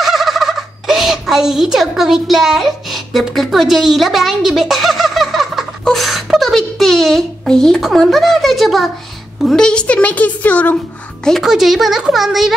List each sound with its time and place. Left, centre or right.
0.0 s fowl: centre
5.9 s a child's voice: centre
11.2 s a child's voice: centre